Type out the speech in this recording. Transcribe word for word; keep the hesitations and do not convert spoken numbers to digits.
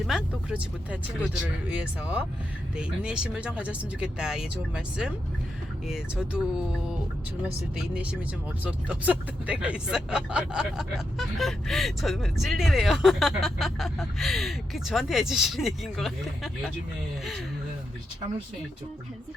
또 그렇지 못한 친구들을 그렇죠. 위해서 네, 인내심을 좀 가졌으면 좋겠다. 예, 좋은 말씀. 예, 저도 젊었을 때 인내심이 좀 없었, 없었던 때가 있어요. 저도 찔리네요. 그 저한테 해주시는 얘기인 것 같아요. 근데 요즘에 젊은 사람들이 참을성이 조금.